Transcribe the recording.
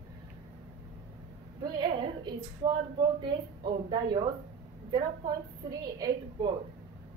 VF is forward voltage of diode 0.38 volt.